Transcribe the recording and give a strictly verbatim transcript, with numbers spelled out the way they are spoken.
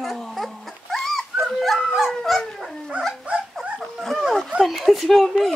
Tänne se.